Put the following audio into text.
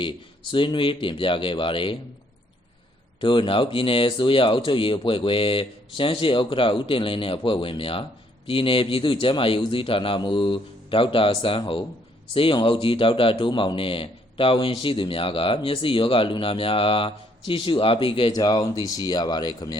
ဆွေးနွေးတင်ပြခဲ့ပါတယ်။ထို့နောက်ပြည်နယ်အစိုးရအုပ်ချုပ်ရေးအဖွဲ့ခွဲရှမ်းရှိဥက္ကဋ္ဌဦးတင်လင်းနှင့်အဖွဲ့ဝင်များပြည်နယ်ပြည်သူ့ကျန်းမာရေးဦးစီးဌာနမှူးဒေါက်တာစန်းဟုံဆေးရုံအုပ်ကြီးဒေါက်တာတိုးမောင်နှင့်တာဝန်ရှိသူများကမျက်စိရောဂါလူနာများအားကြည့်ရှုအားပေးခဲ့ကြောင်းသိရှိရပါတယ်ခင်ဗျာ။